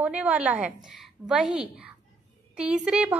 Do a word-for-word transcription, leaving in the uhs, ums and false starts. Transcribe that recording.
होने वाला है। वहीं तीसरे।